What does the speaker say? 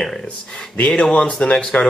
The 8 of Wands, the next card.